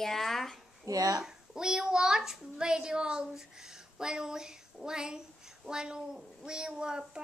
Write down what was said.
Yeah. Yeah. We watch videos when we were.